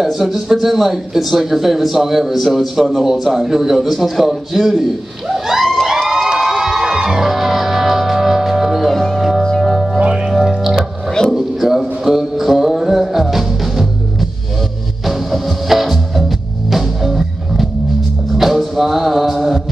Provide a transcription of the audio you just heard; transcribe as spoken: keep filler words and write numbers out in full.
So just pretend like it's like your favorite song ever, so it's fun the whole time. Here we go. This one's called Judy. Here we go. Woke up a quarter after twelve. I closed my eyes.